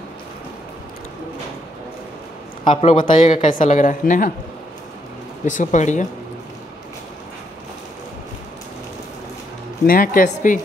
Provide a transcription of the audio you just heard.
आप लोग बताइएगा कैसा लग रहा है। नेहा इसको पकड़िए। नेहा केएसपी।